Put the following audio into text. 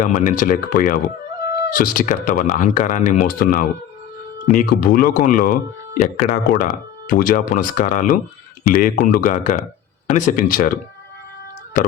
మన్నించలేకపోయావు. సృష్టికర్తవన్న అహంకారాన్ని మోస్తున్నావు. నీకు భూలోకంలో ఎక్కడా కూడా పూజా పునస్కారాలు లేకుండుగాక అని శపించారు.